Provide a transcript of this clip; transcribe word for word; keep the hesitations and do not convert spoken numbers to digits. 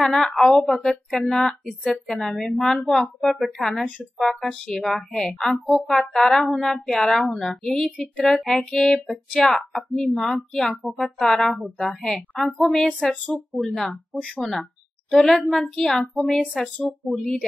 बिठाना, आओ भगत करना, इज्जत करना। मेहमान को आंखों पर बिठाना शुरफा का शेवा है। आंखों का तारा होना, प्यारा होना। यही फितरत है कि बच्चा अपनी माँ की आंखों का तारा होता है। आंखों में सरसों फूलना, खुश होना। दौलतमंद की आंखों में सरसों फूली।